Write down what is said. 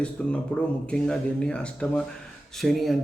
ఇస్తున్నప్పుడు ముఖ్యంగా దీన్ని అష్టమ శని అని.